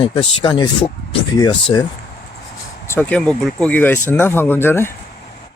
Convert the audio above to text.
그러니까 시간이 훅 비었어요. 저게 뭐 물고기가 있었나 방금 전에?